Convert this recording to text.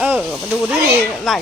มาดูนี่มีหลาย